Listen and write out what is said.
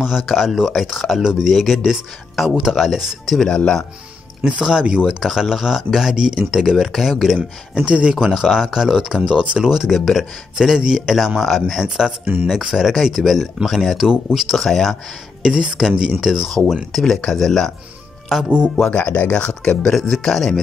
ከኣሎ ኣይትኽኣሎ ብዘየገድስ ኣብኡ ተቓለስ ትብል ኣላ። ንስኻ ብህይወትካ ከለኻ ጋህዲ እንተገበርካዮ ግርም፣ እንተዘይኮነ ኸኣ ካልኦት ከም ዝቕጽልዎ ትገብር። ስለዚ ዕላማ ኣብ ምሕንጻጽ ነግፈረግ ኣይትበል፣ ምኽንያቱ ውሽጥኻያ እዚስ ከምዚ እንተዝኸውን ትብለካ ዘላ። ኣብኡ ዋጋ ዕዳጋ ክትገብር ዝከኣል።